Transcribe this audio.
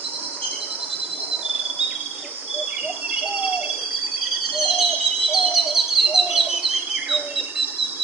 (no speech)